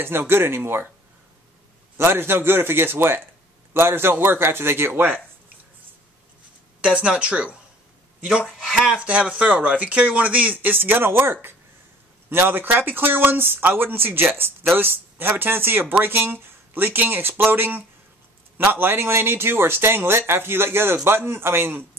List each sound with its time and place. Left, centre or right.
0.0 s speech: right
2.0 s speech: right
6.8 s speech: centre; by 21.8 s right